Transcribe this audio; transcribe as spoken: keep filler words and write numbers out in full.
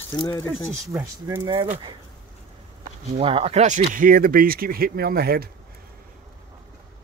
In there, do you think? It's just resting in there, look. Wow, I can actually hear the bees keep hitting me on the head.